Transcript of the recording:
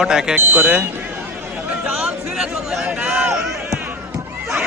এক এক করে।